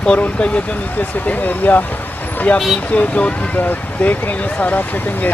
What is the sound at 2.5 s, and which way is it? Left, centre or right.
Speech, left.